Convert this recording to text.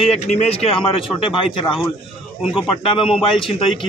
एक निमेज के हमारे छोटे भाई थे राहुल, उनको पटना में मोबाइल छिनतई की।